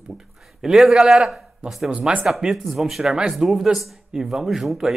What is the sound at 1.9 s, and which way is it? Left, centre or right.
Speech, centre.